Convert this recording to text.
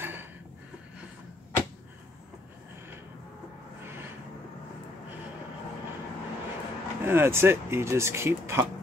And that's it. You just keep